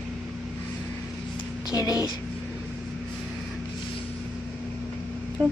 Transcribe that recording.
Kitties.